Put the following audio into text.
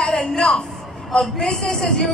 Had enough of business as usual.